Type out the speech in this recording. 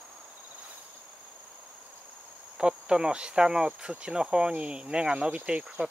ポットの下の土の方に根が伸びていくこ